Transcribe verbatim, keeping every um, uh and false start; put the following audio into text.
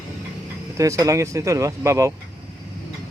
Ito yung sa langis nito, di ba? Babaw.